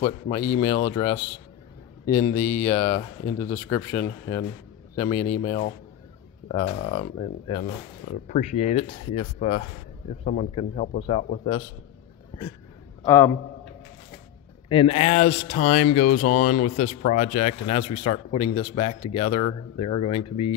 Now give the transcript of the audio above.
Put my email address in the description and send me an email, and I appreciate it if someone can help us out with this. And as time goes on with this project and as we start putting this back together, there are going to be